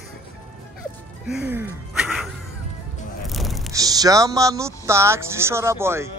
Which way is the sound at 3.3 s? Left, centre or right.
Centre.